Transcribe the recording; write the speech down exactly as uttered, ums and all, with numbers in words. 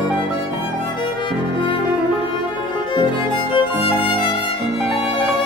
(no speech)